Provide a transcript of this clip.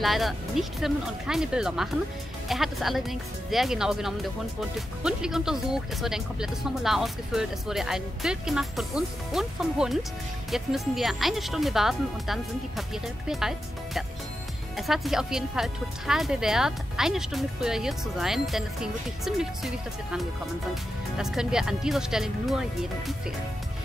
Leider nicht filmen und keine Bilder machen. Er hat es allerdings sehr genau genommen. Der Hund wurde gründlich untersucht, es wurde ein komplettes Formular ausgefüllt, es wurde ein Bild gemacht von uns und vom Hund. Jetzt müssen wir eine Stunde warten und dann sind die Papiere bereits fertig. Es hat sich auf jeden Fall total bewährt, eine Stunde früher hier zu sein, denn es ging wirklich ziemlich zügig, dass wir drangekommen sind. Das können wir an dieser Stelle nur jedem empfehlen.